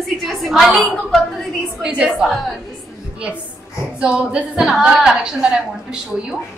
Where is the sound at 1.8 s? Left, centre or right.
Centre.